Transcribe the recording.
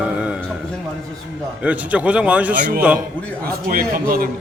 참 고생 많으셨습니다. 예, 진짜 고생 많으셨습니다. 우리 수고에 감사드립니다.